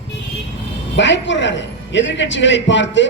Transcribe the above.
பயப்படுறாரு. எதிர்க்கட்சிகளை பார்த்து.